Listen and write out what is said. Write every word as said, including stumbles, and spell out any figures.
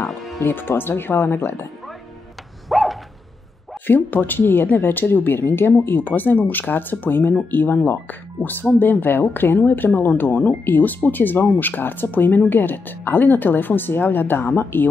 Lijep pozdrav i hvala na gledanju. Film počinje jedne večeri u Birminghamu i upoznajemo muškarca po imenu Ivan Locke. U svom B M W-u krenuo je prema Londonu i usput je zvao muškarca po imenu Garrett, ali na telefon se javlja dama i